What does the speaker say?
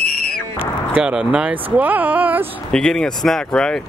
Got a nice wash. You're getting a snack, right?